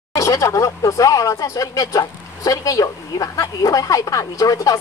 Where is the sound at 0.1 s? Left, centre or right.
Left.